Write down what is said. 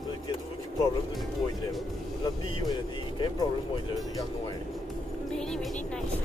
ꯍꯧꯖꯤꯛꯇꯤ ꯑꯗꯨꯒꯤ ꯄ꯭ꯔꯣꯕ꯭ꯂꯦꯝꯗꯨꯗꯤ ꯑꯣꯏꯗ꯭ꯔꯦꯕ꯫ ꯂꯝꯕꯤꯒꯤ ꯑꯣꯏꯅꯗꯤ ꯀꯔꯤꯝ ꯄ꯭ꯔꯣꯕ꯭ꯂꯦꯝ ꯑꯣꯏꯗ꯭ꯔꯦ, ꯍꯧꯖꯤꯛ ꯌꯥꯝ ꯅꯨꯡꯉꯥꯏꯔꯦ꯫ Very very nice.